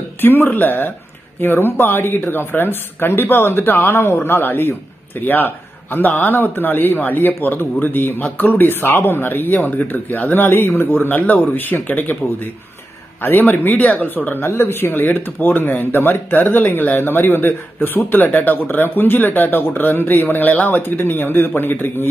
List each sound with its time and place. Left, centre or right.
0.2 s speech: left
13.2 s speech: left